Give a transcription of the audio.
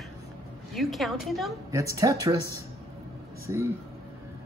You counted them? It's Tetris. See?